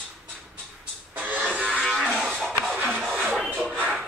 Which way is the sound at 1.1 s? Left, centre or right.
Right.